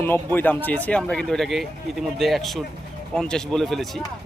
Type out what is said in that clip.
90 দাম চেয়েছি, আমরা কিন্তু এটাকে ইতিমধ্যে 150 বলে ফেলেছি।